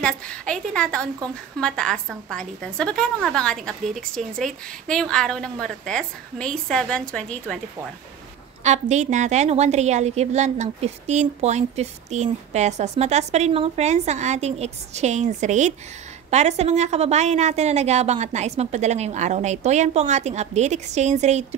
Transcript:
Ay tinataon kong mataas ang palitan. So magkano nga ba ang ating update exchange rate ngayong araw ng Martes, May 7, 2024? Update natin, 1 riyal equivalent ng 15.15 pesos. Mataas pa rin, mga friends, ang ating exchange rate. Para sa mga kababayan natin na nag-abang at nais magpadala ngayong araw na ito, yan po ang ating update exchange rate.